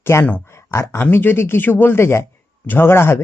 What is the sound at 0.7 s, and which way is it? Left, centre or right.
Speech, left.